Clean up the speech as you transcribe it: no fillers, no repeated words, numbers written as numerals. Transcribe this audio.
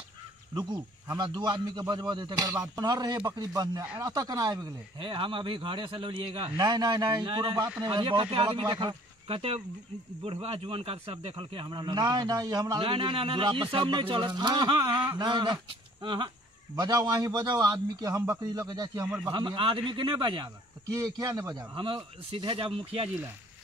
रुकू, हमरा दू आदमी के बजबऽ दे, तकर बाद पन्हर रहे बकरी बन्हने, एतऽ केना आबि गेलै? हे, हम अभी घरे से लौलिएगा। नहीं नहीं नहीं, कोनो बात नहीं, बहुत गलत बात है। कते बुढ़वा जुअन का सब देखल के हमरा। नहीं नहीं, हमरा नहीं नहीं नहीं, ई सब नहीं चलत। नहीं नहीं, बजाओ, वहीं बजाओ आदमी के, हम बकरी लऽ के जाइ छी, हमर बकरी। हम आदमी के नहीं बजाब। के किया नहीं बजाब? हम सीधे जाब मुखिया जी ला।